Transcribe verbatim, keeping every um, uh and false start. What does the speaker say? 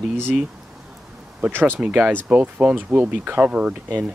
Easy. But trust me guys, both phones will be covered in